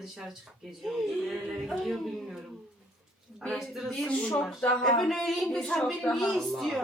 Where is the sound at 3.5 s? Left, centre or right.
Centre.